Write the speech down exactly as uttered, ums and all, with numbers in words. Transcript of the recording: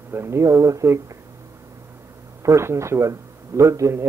The Neolithic persons who had lived in